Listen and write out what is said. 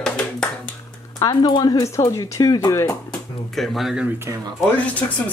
I'm the one who's told you to do it. Okay, mine are going to be camo. Oh, I just took some